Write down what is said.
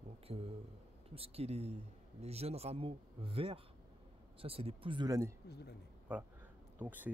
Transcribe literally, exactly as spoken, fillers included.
Donc euh, tout ce qui est les, les jeunes rameaux verts, ça c'est des pousses de l'année. Pousses de l'année. Voilà. Donc c'est